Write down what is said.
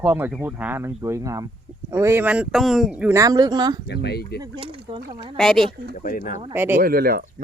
คลองก็จะพูดหานั่นตัวงาม โอ้ยมันต้องอยู่น้ำลึกเนาะ อยากไปอีกดิ นึกเห็นอีตอนสมัยนั้น ไปดิ อยากไปเล่นน้ำ ไปดิ โอ้ยเรือแล้ว